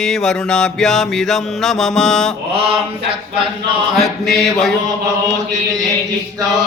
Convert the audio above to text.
వరుణాభ్యామిదం నమమ. ఓం తత్వన్నో అగ్నే వయో భవోతి.